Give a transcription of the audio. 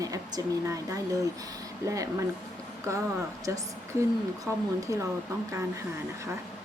แอป Gemini ได้เลย และมันก็จะขึ้นข้อมูลที่เราต้องการหานะคะ